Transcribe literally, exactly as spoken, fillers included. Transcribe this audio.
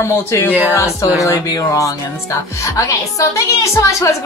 Normal too for us Yeah, that's normal. totally Be wrong and stuff. Okay, so thank you so much. Was.